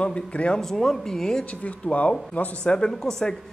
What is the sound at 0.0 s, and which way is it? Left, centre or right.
Speech, left.